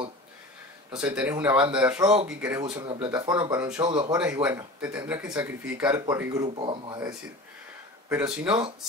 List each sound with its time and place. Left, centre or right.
0.9 s speech: centre
2.2 s speech: centre
4.2 s speech: centre